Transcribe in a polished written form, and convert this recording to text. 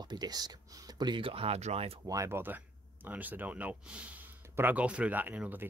Floppy disk. But if you've got a hard drive, why bother? I honestly don't know. But I'll go through that in another video.